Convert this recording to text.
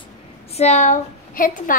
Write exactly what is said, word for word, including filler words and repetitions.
So hit the button.